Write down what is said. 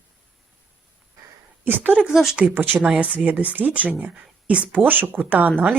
Історик завжди починає своє дослідження із пошуку та аналізу.